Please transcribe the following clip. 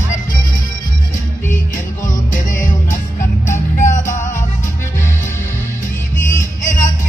Sentí el golpe de unas carcajadas y vi en aquel.